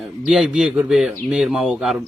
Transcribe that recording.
বিয়ে করবে মেয়ের মা হোক আর।